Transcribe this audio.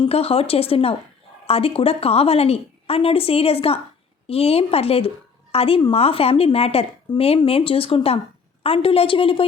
ఇంకా హర్ట్ చేస్తున్నావు, అది కూడా కావాలని అన్నాడు సీరియస్గా. ఏం పర్లేదు, అది మా ఫ్యామిలీ మ్యాటర్, మేం చూసుకుంటాం అంటూ లేచి వెళ్ళిపోయి.